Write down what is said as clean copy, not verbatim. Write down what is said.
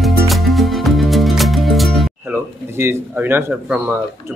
Hello, this is Avinash from.